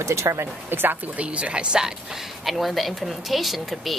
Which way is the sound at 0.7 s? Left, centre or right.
Right.